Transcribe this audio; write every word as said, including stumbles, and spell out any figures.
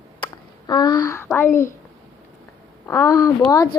아, 빨리. 아, 뭐하지?